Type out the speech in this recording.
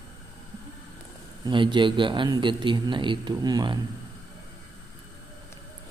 Ngajagaan getihna itu eman.